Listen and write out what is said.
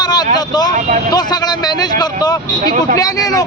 राहत जातो, तो सगळा मॅनेज करतो की कुठल्याही.